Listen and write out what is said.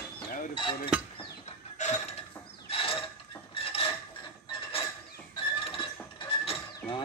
Now to put it.